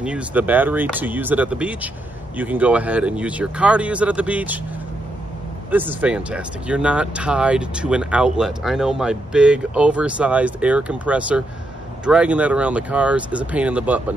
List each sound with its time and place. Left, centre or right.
0.0 s speech: centre
5.7 s speech: centre